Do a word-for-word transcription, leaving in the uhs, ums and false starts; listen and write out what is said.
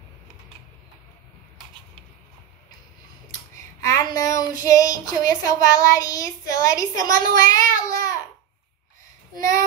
Ah, não, gente, eu ia salvar a Larissa. Larissa Manoela! Não.